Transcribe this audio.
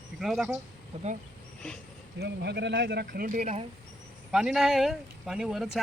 इकडं दाखव होतं. उभा करायला आहे, जरा खणून ठेवलं आहे. पाणी नाही आहे, पाणी वरच.